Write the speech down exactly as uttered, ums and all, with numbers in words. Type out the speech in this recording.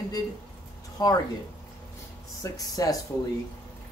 Target successfully.